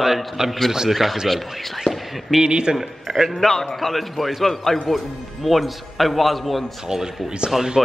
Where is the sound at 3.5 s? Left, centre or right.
Centre.